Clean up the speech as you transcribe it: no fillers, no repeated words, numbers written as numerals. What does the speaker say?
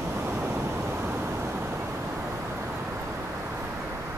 (no speech)